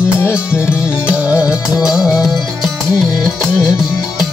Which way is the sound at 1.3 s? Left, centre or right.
Left.